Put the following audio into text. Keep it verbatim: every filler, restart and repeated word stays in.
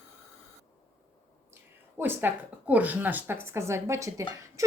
Ось так корж наш, так сказати, бачите,